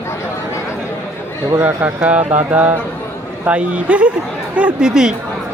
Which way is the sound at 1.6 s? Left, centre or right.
Right.